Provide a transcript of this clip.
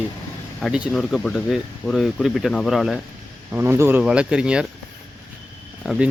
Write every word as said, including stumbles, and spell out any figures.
அடித்து நொறுக்கப்பட்டது ஒரு குறிப்பிட்ட நபரால். அவன் வந்து ஒரு வழக்கறிஞர் அப்படின்னு.